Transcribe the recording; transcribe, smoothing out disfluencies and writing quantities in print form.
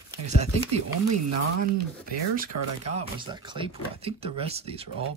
Like I said, I think the only non-Bears card I got was that Claypool. I think the rest of these were all